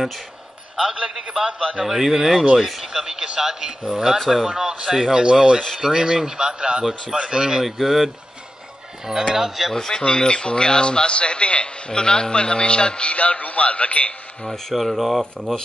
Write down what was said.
आग लगने के बाद वातावरण And even English. की कमी के साथ ही So that's see how well it's streaming. Looks extremely good. Let's turn this around. रहते हैं तो नाक पर हमेशा गीला रूमाल रखें। I shut it off unless.